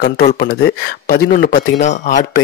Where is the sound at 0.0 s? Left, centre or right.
Left.